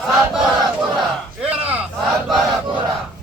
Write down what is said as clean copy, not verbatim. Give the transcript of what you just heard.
ए.